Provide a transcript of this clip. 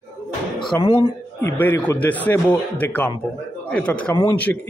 Хамон Иберико де Себо де Кампо. Этот хамончик.